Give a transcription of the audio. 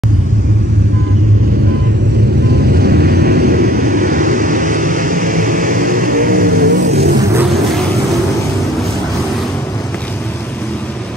(no speech)